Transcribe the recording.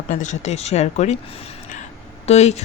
আপনাদের সাথে শেয়ার করি। তো এই।